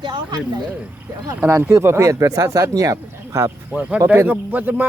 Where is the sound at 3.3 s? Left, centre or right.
Right.